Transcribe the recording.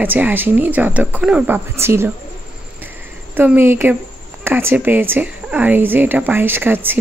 কাছে আসেনি যতক্ষণ ওর পাপা ছিল। তো মেয়েকে কাছে পেয়েছে। আর এই যে এটা পায়েস খাচ্ছিল।